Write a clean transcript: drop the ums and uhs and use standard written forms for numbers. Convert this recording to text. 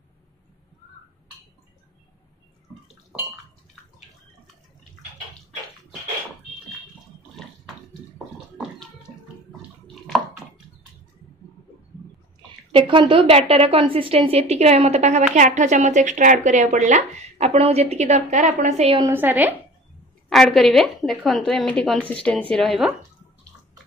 ଦେଖନ୍ତୁ, batter consistency ଏତିକି ରହିବ। ମୋତେ ପାଖାପାଖି 8 ଚାମଚ ଏକ୍ସଟ୍ରା ଆଡ଼୍ କରିବାକୁ ପଡ଼ିଲା। ଆପଣଙ୍କୁ ଯେତିକି ଦରକାର ଆପଣ ସେଇ ଅନୁସାରେ ଆଡ଼୍ କରିବେ। ଦେଖନ୍ତୁ, ଏମିତି କନସିଷ୍ଟେନ୍ସି ରହିବ।